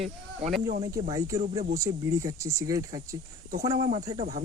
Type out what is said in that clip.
অনেকে বাইকের উপরে বসে বিড়ি খাচ্ছে, সিগারেট খাচ্ছে। তখন আমার মাথায় একটা ভাবনা।